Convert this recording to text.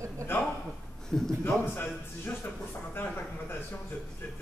Non, non, ça dit juste le pourcentage d'augmentation de.